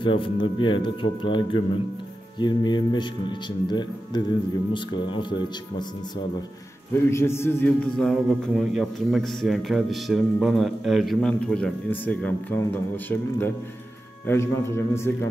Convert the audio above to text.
Etrafında bir yerde toprağa gömün. 20-25 gün içinde dediğiniz gibi muskaların ortaya çıkmasını sağlar. Ve ücretsiz yıldızname bakımı yaptırmak isteyen kardeşlerim bana Ercüment Hocam Instagram kanalından ulaşabilirler. Ercüment Hocam Instagram